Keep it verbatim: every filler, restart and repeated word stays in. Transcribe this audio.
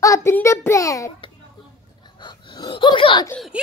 Up in the bed. Oh my god!